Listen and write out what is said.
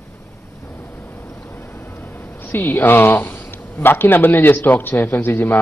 C, બાકીના બંને જે સ્ટોક છે એફએમસીજીમાં.